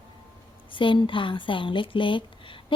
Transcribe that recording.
เส้นทางแสงเล็กๆ